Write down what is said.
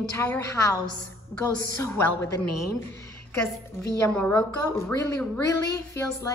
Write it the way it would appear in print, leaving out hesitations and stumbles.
Entire house goes so well with the name because Villa Morocco really, really feels like